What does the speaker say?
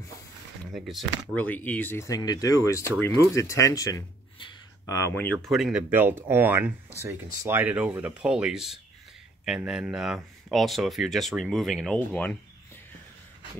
I think it's a really easy thing to do is to remove the tension when you're putting the belt on, so you can slide it over the pulleys. And then also if you're just removing an old one,